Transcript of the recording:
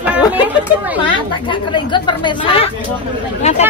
Mak, tak gak kerenggot pemirsa. Ngantek.